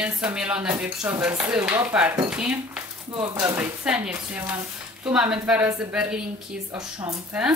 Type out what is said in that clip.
Mięso mielone wieprzowe z łopatki. Było w dobrej cenie, wzięłam. Tu mamy dwa razy berlinki z Oszonte.